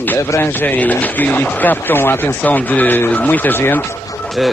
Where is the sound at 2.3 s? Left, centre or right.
Left.